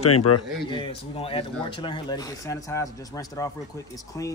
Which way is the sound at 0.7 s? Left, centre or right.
Centre.